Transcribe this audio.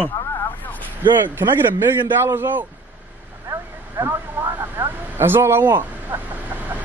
All right, how are you? Good. Can I get $1 million out? A million? Is that all you want? A million? That's all I want.